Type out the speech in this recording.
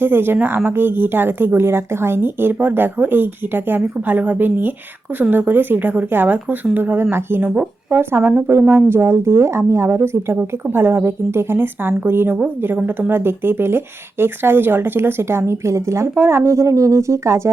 সেই জন্য আমাকে এই ঘিটা আগে থেকে গলিয়ে রাখতে হয়নি। এরপর দেখো এই ঘিটাকে আমি খুব ভালোভাবে নিয়ে খুব সুন্দর করে শিব ঠাকুরকে আবার খুব সুন্দরভাবে মাখিয়ে নেবো। পর সামান্য পরিমাণ জল দিয়ে আমি আবারও শিব ঠাকুরকে খুব ভালোভাবে কিন্তু এখানে স্নান করিয়ে নেবো, যেরকমটা তোমরা দেখতেই পেলে। এক্সট্রা যে জলটা ছিল সেটা আমি ফেলে দিলাম। এরপর আমি এখানে নিয়ে নিয়েছি কাঁচা।